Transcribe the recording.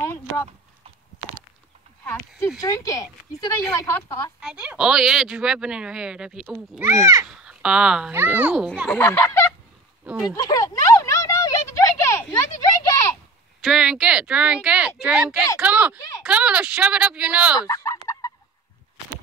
Don't drop that. You have to drink it. You said that you like hot sauce. I do. Oh yeah, just wrap it in your hair. That'd be ooh, ooh. Ah, ooh, ooh. Ooh. No, no, no! You have to drink it! You have to drink it! Drink it, drink it, drink it. Come on, come on, shove it up your nose.